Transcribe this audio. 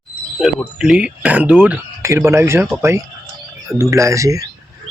રોટલી, દૂધ, ખીર બનાવી છે પપ્પાઈ. દૂધ લાવે છે.